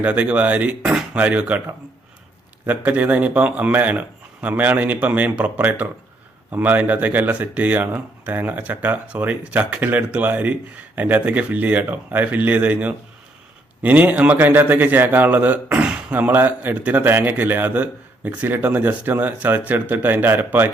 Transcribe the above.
അകത്തേക്ക് വാരി വാരി വെക്കാം കേട്ടോ. ഇതൊക്കെ ചെയ്ത ഇനിയിപ്പം അമ്മയാണ് ഇനിയിപ്പം മെയിൻ പ്രൊപ്പറേറ്റർ. അമ്മ അതിന്റെ അകത്തേക്കെല്ലാം സെറ്റ് ചെയ്യുകയാണ്. തേങ്ങ ചക്കയെല്ലാം എടുത്ത് വാരി അതിന്റെ അകത്തേക്ക് ഫില്ല് ചെയ്യാം കേട്ടോ. അത് ഫില്ല് ചെയ്ത് കഴിഞ്ഞു. ഇനി നമുക്ക് അതിന്റെ അകത്തേക്ക് ചേർക്കാനുള്ളത് നമ്മളെ എടുത്തിന തേങ്ങയ്ക്കില്ലേ, അത് മിക്സിയിലിട്ടൊന്ന് ജസ്റ്റ് ഒന്ന് ചതച്ചെടുത്തിട്ട് അതിന്റെ അരപ്പാക്കി.